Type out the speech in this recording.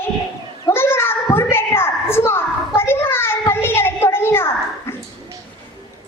முதல்வராக பொறுப்பேற்றார். சுமார் 13,000 பள்ளிகளை தொடங்கினார்.